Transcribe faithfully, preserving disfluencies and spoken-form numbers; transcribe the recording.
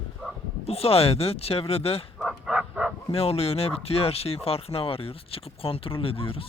Bu sayede çevrede ne oluyor ne bitiyor her şeyin farkına varıyoruz. Çıkıp kontrol ediyoruz.